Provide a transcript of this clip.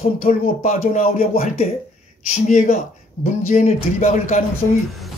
손 털고 빠져나오려고 할 때 추미애가 문재인을 들이박을 가능성이.